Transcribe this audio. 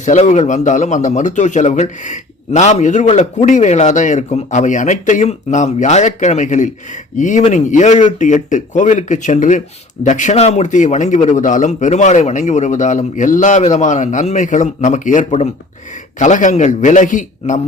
செலவுகள் வந்தாலும் அந்த மருத்துவ செலவுகள் நாம் எதிர்கொள்ளக்கூடியவைகளாக தான் இருக்கும். அவை அனைத்தையும் நாம் வியாழக்கிழமைகளில் ஈவினிங் 7 to 8 கோவிலுக்கு சென்று தட்சிணாமூர்த்தியை வணங்கி வருவதாலும் பெருமாளை வணங்கி வருவதாலும் எல்லா விதமான நன்மைகளும் நமக்கு ஏற்படும். கலகங்கள் விலகி.